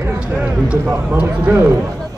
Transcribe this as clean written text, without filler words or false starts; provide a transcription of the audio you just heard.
Who took off moments ago.